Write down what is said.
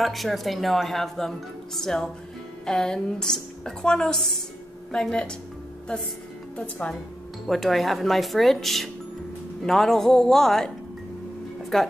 Not sure if they know I have them still. And a Quanos magnet. That's fun. What do I have in my fridge? Not a whole lot. I've got